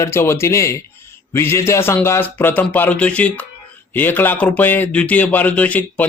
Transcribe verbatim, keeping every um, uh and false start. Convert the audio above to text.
वतीने विजेत्या संघास प्रथम पारितोषिक एक लाख रुपये, द्वितीय पारितोषिक.